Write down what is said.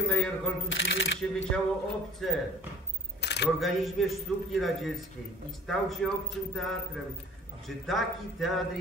Meyerhold uczynił z siebie ciało obce w organizmie sztuki radzieckiej i stał się obcym teatrem. Czy taki teatr